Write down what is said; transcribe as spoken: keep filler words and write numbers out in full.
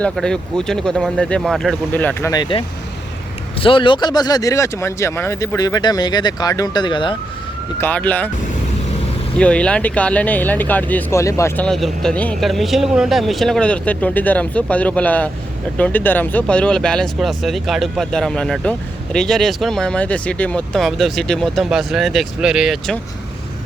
అక్కడ కూర్చొని కొంతమంది అయితే మాట్లాడుకుంటున్నారు అట్లనైతే. సో లోకల్ బస్సులో తిరగచ్చు మంచిగా. మనమైతే ఇప్పుడు చూపెట్టా మీకైతే కార్డు ఉంటుంది కదా, ఈ కార్డుల ఇగో ఇలాంటి కార్డులనే ఇలాంటి కార్డు తీసుకోవాలి, బస్ స్టాండ్లో దొరుకుతుంది. ఇక్కడ మిషన్లు కూడా ఉంటాయి, ఆ మిషన్లు కూడా దొరుకుతాయి. ట్వంటీ దరమ్స్ పది రూపాయల ట్వంటీ దరమ్స్ పది రూపాయల బ్యాలెన్స్ కూడా వస్తుంది కార్డుకు పది దరంలు అన్నట్టు. రీఛార్జ్ చేసుకొని మనమైతే సిటీ మొత్తం Abu Dhabi city మొత్తం బస్సులు అయితే ఎక్స్ప్లోర్ చేయొచ్చు.